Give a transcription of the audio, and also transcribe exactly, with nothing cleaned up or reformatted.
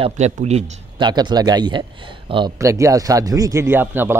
आपने पूरी ताकत लगाई है। प्रज्ञा साध्वी के लिए आपने बड़ा।